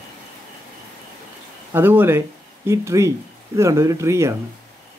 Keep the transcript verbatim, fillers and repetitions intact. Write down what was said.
അതുപോലെ ഈ ട്രീ, ഇത് കണ്ടോ, ഒരു ട്രീ ആണ്.